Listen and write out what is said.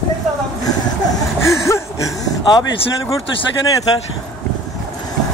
Abi içine de kurt düşse gene yeter.